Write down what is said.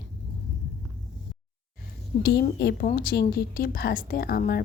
ডিম এবং চিংড়িটি ভাজতে আমার